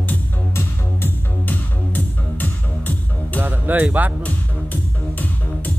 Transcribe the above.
Ra tận đây bát.